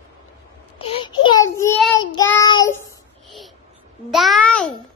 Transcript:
Yes, guys. Die.